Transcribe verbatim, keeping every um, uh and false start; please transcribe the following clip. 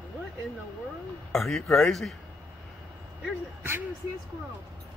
What in the world? Are you crazy? There's, I don't even see a squirrel.